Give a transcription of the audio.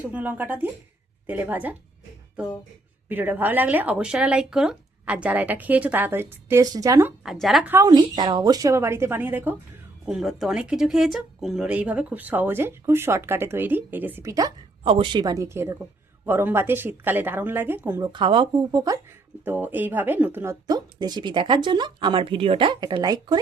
শুকনো লঙ্কাটা দিয়ে তেলে ভাজা। তো ভিডিওটা ভালো লাগলে অবশ্যই লাইক করো, আর যারা এটা খেয়েছো তারা তো টেস্ট জানো, আর যারা খাওনি তারা অবশ্যই আবার বাড়িতে বানিয়ে দেখো। কুমড়োর তো অনেক কিছু খেয়েছো, কুমড়োর এইভাবে খুব সহজে খুব শর্টকাটে তৈরি এই রেসিপিটা অবশ্যই বানিয়ে খেয়ে দেখো। গরম ভাতে শীতকালে দারুণ লাগে, কুমড়ো খাওয়াও খুব উপকার। তো এইভাবে নতুনত্ব রেসিপি দেখার জন্য আমার ভিডিওটা একটা লাইক করে।